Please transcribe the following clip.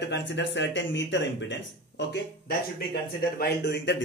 To consider certain meter impedance, okay, that should be considered while doing the